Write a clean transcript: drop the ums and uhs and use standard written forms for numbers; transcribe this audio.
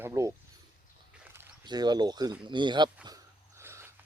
ครับลูก ไม่ใช่ว่าโลครึ่งนี่ครับ